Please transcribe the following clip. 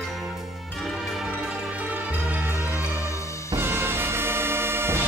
(no speech)